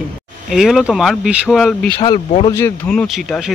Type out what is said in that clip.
এই হলো তোমার বিশাল বিশাল বড় যে ধুনুচিটা, সেই।